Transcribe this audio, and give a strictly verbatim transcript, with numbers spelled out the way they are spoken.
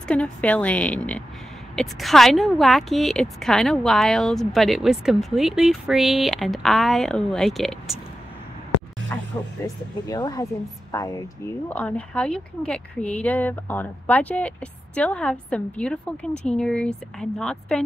Gonna fill in. It's kind of wacky, it's kind of wild, but it was completely free and I like it. I hope this video has inspired you on how you can get creative on a budget, still have some beautiful containers, and not spend